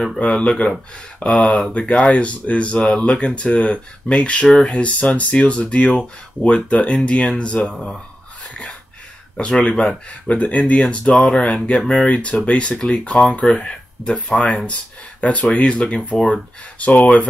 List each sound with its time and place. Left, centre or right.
0.2 s speech: left
9.4 s speech: left